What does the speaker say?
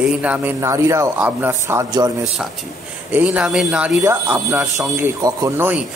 এই নামের নারীরাও আপনার সাত জন্মের সাথী। এই নামের নারীরা আপনার সঙ্গে কখনোই